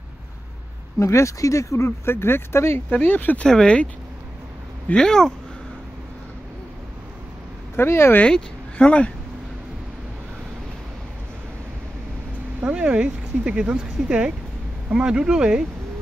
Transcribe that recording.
No kde je skřítek? Kde, tady je přece, viď? Že jo? Tady je, viď? Hele. Tam je, viď? Skřítek, je tam skřítek. A má dudu, viď?